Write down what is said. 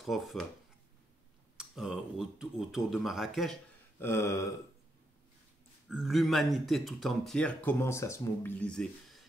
Autour de Marrakech, l'humanité tout entière commence à se mobiliser.